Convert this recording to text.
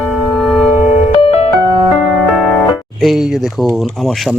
এই যে দেখুন আমার সামনে।